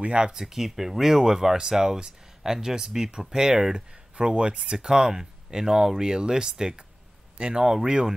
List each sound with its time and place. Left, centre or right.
0.4 s speech: centre
3.7 s speech: right